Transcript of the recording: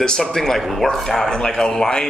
That something like worked out and like aligned.